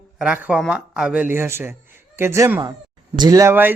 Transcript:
રાખવામાં આવેલી હશે કે જેમાં જિલ્લા વાઇઝ.